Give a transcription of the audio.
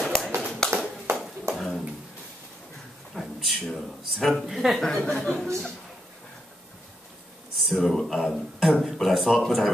I'm chill. So, what I thought what I